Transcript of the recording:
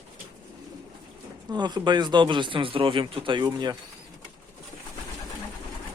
No, chyba jest dobrze z tym zdrowiem tutaj u mnie.